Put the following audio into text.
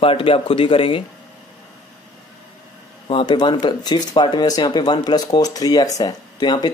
Part भी आप खुद ही करेंगे। वहाँ पे fifth part में वैसे यहाँ पे 1 plus cos 3x है, तो यहाँ पे।